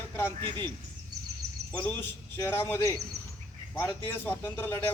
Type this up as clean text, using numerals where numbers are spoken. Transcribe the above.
क्रांती दिन पलूस शहरामध्ये भारतीय स्वातंत्र्य लढ्या.